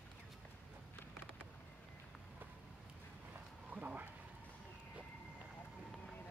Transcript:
Khou.